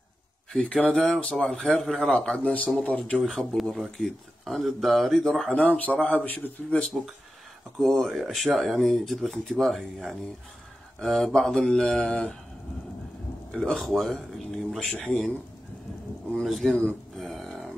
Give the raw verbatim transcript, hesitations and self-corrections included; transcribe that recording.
في كندا، وصباح الخير في العراق. عندنا هسه مطر، الجو يخبل برا. أكيد أنا دا أريد أروح أنام صراحة، بس شفت في الفيسبوك اكو أشياء يعني جذبت انتباهي، يعني آه، بعض الاخوة اللي مرشحين ومنزلين.